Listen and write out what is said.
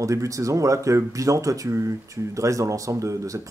début de saison. Voilà, quel bilan toi tu dresses dans l'ensemble de cette